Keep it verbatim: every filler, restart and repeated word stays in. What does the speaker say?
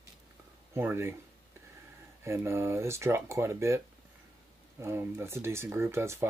Hornady. And uh, it's dropped quite a bit. Um, that's a decent group. That's five.